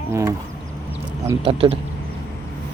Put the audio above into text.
ம், அந்த தட்டுடு.